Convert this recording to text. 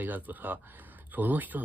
だとさ、その人